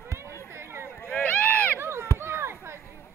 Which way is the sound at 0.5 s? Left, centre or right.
Right.